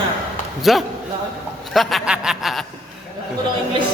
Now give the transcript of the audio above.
Sa? English.